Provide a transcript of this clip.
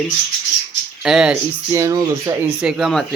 Eğer isteyen olursa Instagram adresim.